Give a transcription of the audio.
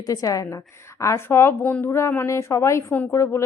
যেতে চায় না। আর সব বন্ধুরা মানে সবাই ফোন করে বলে।